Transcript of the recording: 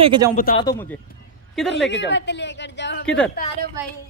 लेके जाऊं, बता दो मुझे, किधर लेके जाऊं? मत लेकर जाओ। किधर? उतारो भाई।